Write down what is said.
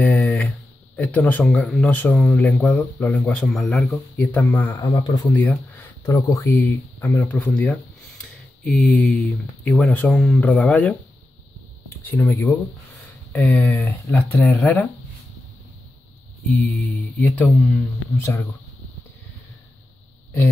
Estos no son lenguados, los lenguados son más largos y están a más profundidad. Esto lo cogí a menos profundidad. Y bueno, son rodaballos, si no me equivoco. Las tres herreras. Y esto es un sargo.